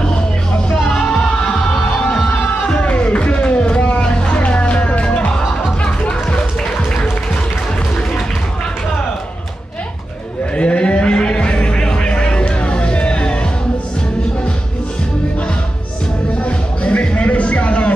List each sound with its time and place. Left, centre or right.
2.6 s music: left
10.5 s music: left
16.4 s music: left